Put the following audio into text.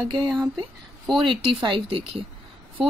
गया यहाँ पे 485। देखिए।